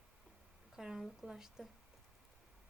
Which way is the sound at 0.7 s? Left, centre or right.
Centre.